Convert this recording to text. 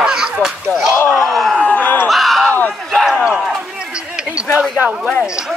Fucked up. Oh, shit. Oh, damn. He barely got wet.